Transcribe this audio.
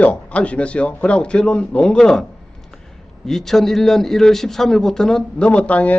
아주 심했어요. 그리고 결론 놓은 거는 2001년 1월 13일부터는 넘어 땅에